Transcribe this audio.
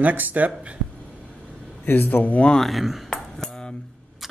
Next step is the lime.